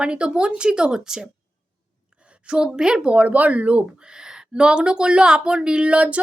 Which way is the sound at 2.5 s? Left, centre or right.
Centre.